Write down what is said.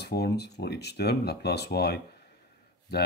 Forms for each term, Laplace y.